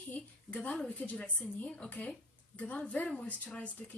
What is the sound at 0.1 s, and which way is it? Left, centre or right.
A woman's voice, left.